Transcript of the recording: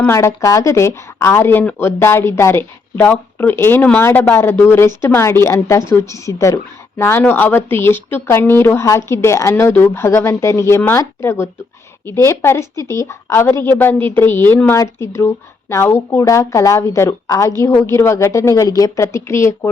ಮಾಡೋಕ್ಕಾಗದೆ Aryan ಒದ್ದಾಡಿದ್ದಾರೆ. Doctor ಏನು ಮಾಡಬಾರದು, rest ಮಾಡಿ ಅಂತ ಸೂಚಿಸಿದ್ದರು. ನಾನು ಅವತ್ತು ಎಷ್ಟು ಕಣ್ಣೀರು ಹಾಕಿದ್ದೆ ಅನ್ನೋದು ಭಗವಂತನಿಗೆ ಮಾತ್ರ ಗೊತ್ತು. ಇದೇ ಪರಿಸ್ಥಿತಿ ಅವರಿಗೆ ಬಂದಿದ್ರೆ ಏನು ಮಾಡ್ತಿದ್ರು? ನಾವು ಕೂಡ ಕಲಾವಿದರು. ಆಗಿ ಹೋಗಿರುವ ಘಟನೆಗಳಿಗೆ ಪ್ರತಿಕ್ರಿಯೆ.